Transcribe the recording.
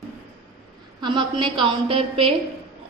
हम अपने काउंटर पे।